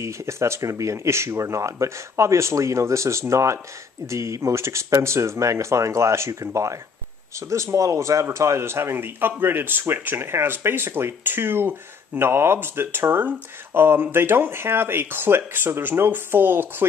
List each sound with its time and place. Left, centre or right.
0.0 s speech: right